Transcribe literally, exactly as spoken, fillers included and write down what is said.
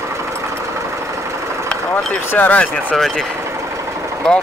Вот и вся разница в этих болтах.